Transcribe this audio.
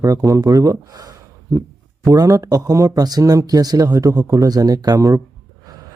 পৰা কমন পৰিব। পুৰাণত অসমৰ প্ৰাচীন নাম কি আছিলে? হয়তো সকলোৱে জানে, কামৰূপ।